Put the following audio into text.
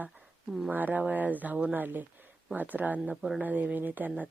मारावयास धावून आले. मात्र अन्नपूर्णा देवीने त्यांना.